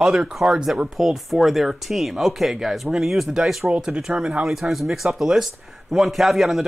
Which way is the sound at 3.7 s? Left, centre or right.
Centre.